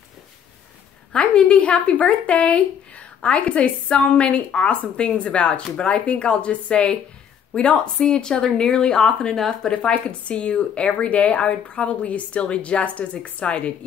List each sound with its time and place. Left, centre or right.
1.1 s a woman's voice: left